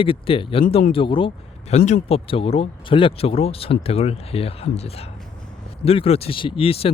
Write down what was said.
그때 연동적으로, 변증법적으로, 전략적으로 선택을 해야 합니다. 늘 그렇듯이 이.